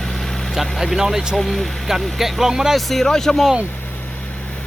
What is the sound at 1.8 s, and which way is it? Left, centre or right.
Speech, centre.